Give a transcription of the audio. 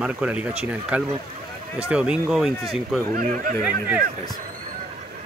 Marco de la Liga China del Calvo, este domingo 25 de junio de 2023.